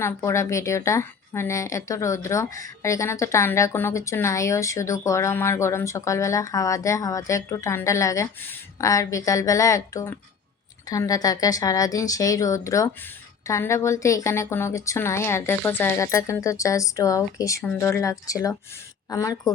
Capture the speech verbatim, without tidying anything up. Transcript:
না পুরো ভিডিওটা, মানে এত রৌদ্র। আর এখানে তো ঠান্ডা কোনো কিছু নাইও, শুধু গরম আর গরম। সকালবেলা হাওয়া দেয়, হাওয়াতে একটু ঠান্ডা লাগে, আর বিকালবেলা একটু ঠান্ডা থাকে। সারাদিন সেই রৌদ্র, ঠান্ডা বলতে এখানে কোনো কিছু নাই। আর দেখো জায়গাটা কিন্তু জাস্ট ওয়াও, কি সুন্দর লাগছিল আমার খুব।